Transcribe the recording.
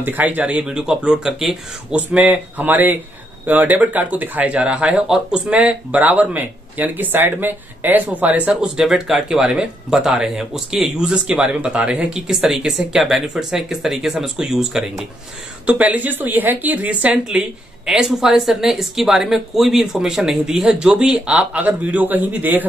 दिखाई जा रही है, वीडियो को अपलोड करके उसमें हमारे डेबिट कार्ड को दिखाया जा रहा है और उसमें बराबर में यानी कि साइड में एस मुफारेह सर उस डेबिट कार्ड के बारे में बता रहे हैं, उसके यूजेस के बारे में बता रहे हैं कि किस तरीके से क्या बेनिफिट्स हैं, किस तरीके से हम इसको यूज करेंगे। तो पहली चीज तो यह है कि recently S Mufareh sir ने इसके बारे में कोई भी इंफॉर्मेशन नहीं दी है। जो भी आप अगर वीडियो कहीं भी देख